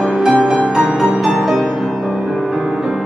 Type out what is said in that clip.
(no speech)